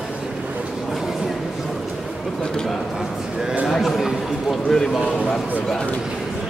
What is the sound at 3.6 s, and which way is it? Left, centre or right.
Speech, centre.